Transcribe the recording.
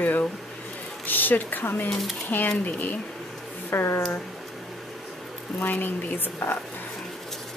Should come in handy for lining these up.